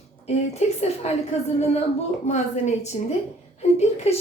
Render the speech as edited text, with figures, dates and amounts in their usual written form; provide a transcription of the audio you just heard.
Tek seferlik hazırlanan bu malzeme içinde hani bir kaşık